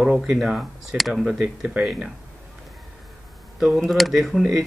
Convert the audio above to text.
কিনা সেটা আমরা দেখতে পাই না। তো বন্ধুরা দেখুন, এই